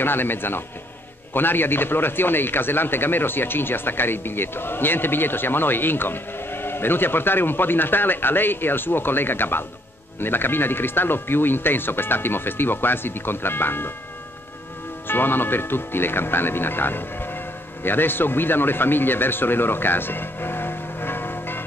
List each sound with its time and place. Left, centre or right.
0.0 s a man's voice: left
15.0 s a man's voice: left